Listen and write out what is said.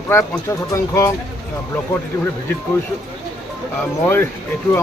প্ৰায় 50% ব্লকত ইতিমধ্যে ভিজিট কৰিছোঁ। মই এইটো।